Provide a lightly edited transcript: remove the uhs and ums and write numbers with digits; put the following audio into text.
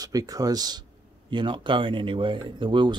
Because you're not going anywhere. The wheels